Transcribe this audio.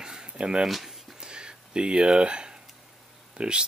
And then there's